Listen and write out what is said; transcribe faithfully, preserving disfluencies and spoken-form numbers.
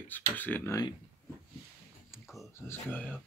Especially at night. Close this guy up.